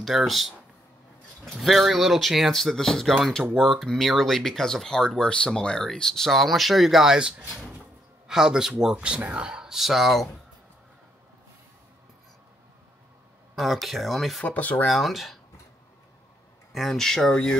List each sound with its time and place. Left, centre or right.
0.0 s speech: centre
13.6 s speech: centre
14.4 s speech: left
14.9 s speech: centre
16.7 s speech: centre